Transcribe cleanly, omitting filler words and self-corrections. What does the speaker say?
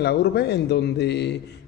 La urbe, en donde.